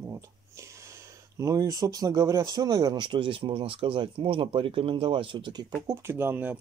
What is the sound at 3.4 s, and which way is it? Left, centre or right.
Speech, right.